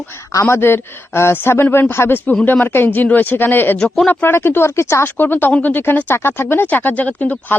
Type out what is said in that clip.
আমাদের 7.5 HP Honda মার্কা engine রয়েছে এখানে। যখন আপনারা কিন্তু আর কি চাষ করবেন তখন কিন্তু এখানে চাকা থাকবে না, চাকার জায়গায় কিন্তু ফাল।